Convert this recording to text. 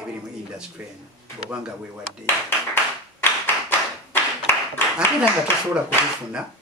Ebiri mu industry eno bw'oba nga weewaddeyo, ate era nga tosobola kubifuna.